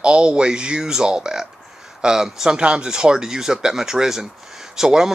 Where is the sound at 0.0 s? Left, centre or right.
Right.